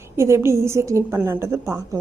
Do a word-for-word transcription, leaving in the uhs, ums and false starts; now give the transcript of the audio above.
இதை எப்படி ஈஸியாக க்ளீன் பண்ணலான்றது பார்க்கலாம்.